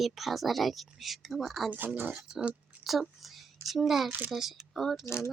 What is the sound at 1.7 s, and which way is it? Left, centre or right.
Speech, right.